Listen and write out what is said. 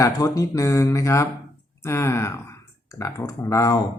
ดาษทดนิดนึงนะครับ กระดาษทดของเรา